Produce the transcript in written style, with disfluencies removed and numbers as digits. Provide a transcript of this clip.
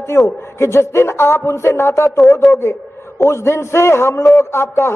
हूं कि जिस दिन आप उनसे नाता तोड़ दोगे उस दिन से हम लोग आपका।